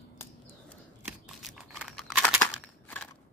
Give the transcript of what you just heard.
(no speech)